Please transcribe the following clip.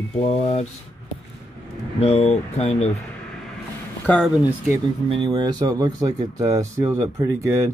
Blowouts, no kind of carbon escaping from anywhere, so it looks like it seals up pretty good.